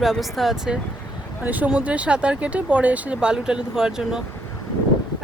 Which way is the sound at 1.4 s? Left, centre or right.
Right.